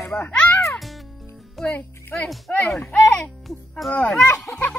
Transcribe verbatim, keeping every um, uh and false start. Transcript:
Ba. Weh, weh, weh, weh. Weh.